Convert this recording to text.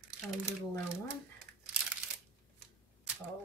A littler one. Oh.